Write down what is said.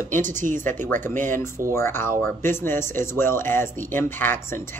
Entities that they recommend for our business, as well as the impacts and